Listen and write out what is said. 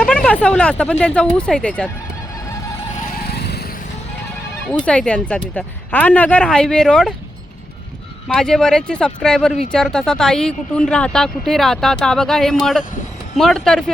पण बसवलं असतं, पण त्यांचा ऊस आहे त्याच्यात, ऊस आहे त्यांचा तिथं. हा नगर हायवे रोड. माझे बरेचसे सबस्क्रायबर विचारत असतात, ताई कुठून राहता, कुठे राहता? तर हा बघा, हे मडतर्फे.